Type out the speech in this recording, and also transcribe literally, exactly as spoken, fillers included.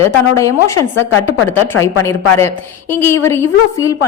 தன்னோட எமோஷன்ஸை கட்டுப்படுத்த ட்ரை பண்ணிருப்பாரு. இங்க இவர் இவ்ளோ ஃபீல்.